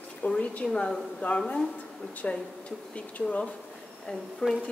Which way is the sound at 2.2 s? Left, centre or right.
Left.